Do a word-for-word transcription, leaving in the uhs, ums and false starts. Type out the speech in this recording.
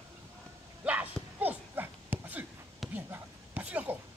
Lâche, pousse, là, assure. Bien, là, assure encore.